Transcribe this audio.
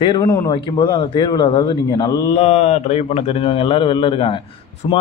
தேர்வுன்னு ஒன்று வைக்கும்போது அந்த தேர்வில் அதாவது நீங்கள் நல்லா டிரைவ் பண்ண தெரிஞ்சவங்க எல்லோரும் வெளில இருக்காங்க. சுமார்.